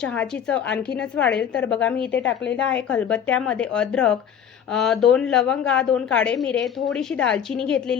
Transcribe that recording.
चहाची चव आणखीनच वाढेल. तर बघा, मी इथे टाकलेलं आहे खलबत्त्यामध्ये अद्रक, 2 लवंगा, 2 काळे मिरे, थोडीशी दालचिनी घेतलेली.